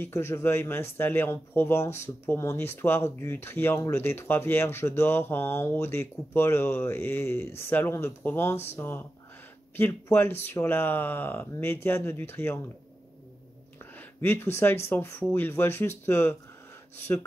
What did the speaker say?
Que je veuille m'installer en Provence pour mon histoire du triangle des Trois Vierges d'or en haut des coupoles et salons de Provence, pile poil sur la médiane du triangle. Lui, tout ça, il s'en fout. Il voit juste ce